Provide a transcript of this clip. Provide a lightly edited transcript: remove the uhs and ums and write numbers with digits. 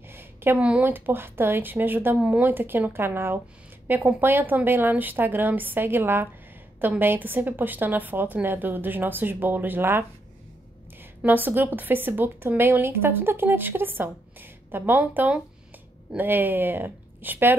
que é muito importante, me ajuda muito aqui no canal. Me acompanha também lá no Instagram, me segue lá também. Tô sempre postando a foto, né, dos nossos bolos lá. Nosso grupo do Facebook também, o link tá tudo aqui na descrição, tá bom? Então, espero